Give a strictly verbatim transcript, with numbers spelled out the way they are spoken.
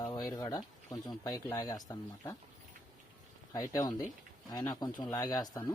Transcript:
Wire కూడా కొంచెం పైకి లాగేస్తాను అనమాట. హైటే ఉంది అయినా కొంచెం లాగేస్తాను.